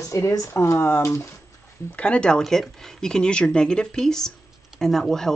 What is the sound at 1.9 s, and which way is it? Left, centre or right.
Speech, centre.